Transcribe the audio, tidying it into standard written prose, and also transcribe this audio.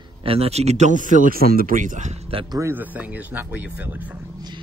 And that's it. You don't fill it from the breather. That breather thing is not where you fill it from.